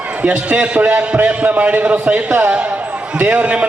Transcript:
ಎಷ್ಟೇ ತುಳಿಯಾಕ ಪ್ರಯತ್ನ ಮಾಡಿದ್ರು ಸಹಿತ ದೇವ್ರು ನಿಮ್ಮ.